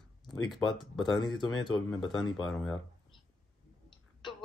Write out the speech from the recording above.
एक बात बतानी थी तुम्हें, तो अभी मैं बता नहीं पा रहा हूँ यार। तो।